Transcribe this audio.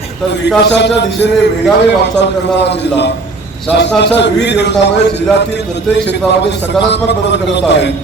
तर विकासाच्या दिशेने वेगाने वाटचाल करणारा जिल्हा. शासनाच्या विविध योजनांमुळे जिल्ह्यातील प्रत्येक क्षेत्रामध्ये सकारात्मक बदल घडत आहे.